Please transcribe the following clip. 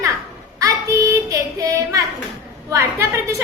अति तेथे माती. वाढत्या प्रदूषण.